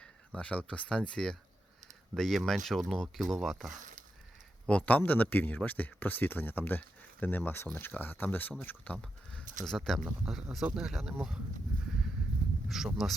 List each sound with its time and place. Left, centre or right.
0.3 s speech: centre
9.0 s speech: centre
12.6 s speech: centre